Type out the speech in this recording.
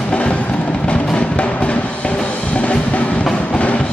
(no speech)